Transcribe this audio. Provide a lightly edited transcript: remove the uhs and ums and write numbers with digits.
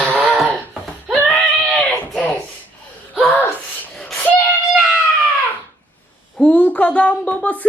Hulk adam babası.